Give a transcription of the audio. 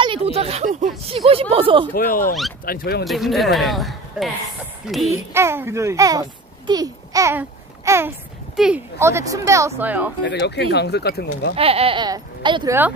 빨리 도착하고 쉬고 싶어서. 저 형, 아니 저 형 근데 힘들네. D L S D L S D. 어제 춤 배웠어요. 약간 역행 강습 같은 건가? 에. 알려드려요?